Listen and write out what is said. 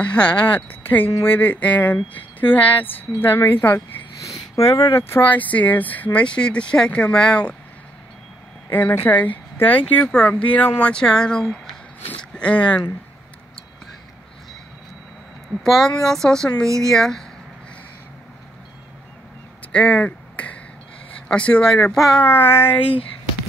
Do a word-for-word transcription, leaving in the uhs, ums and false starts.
Hat came with it, and two hats. That means like whatever the price is, make sure you check them out. And okay, thank you for being on my channel, and follow me on social media, and I'll see you later. Bye.